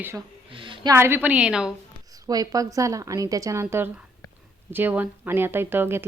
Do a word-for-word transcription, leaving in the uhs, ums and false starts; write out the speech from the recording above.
हे आरवी पण येईना हो. स्वयंपाक झाला आणि त्याच्यानंतर जेवण आणि आता इथं घेतलं.